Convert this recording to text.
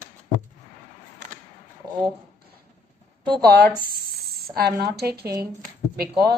Oh, two cards I'm not taking because.